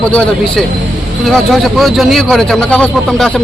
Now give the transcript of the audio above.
2020-এ শুধু প্রয়োজন নিয়ে করেছে, আমরা কাগজপত্র আমরা আছে।